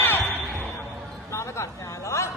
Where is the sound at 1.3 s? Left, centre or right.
Left.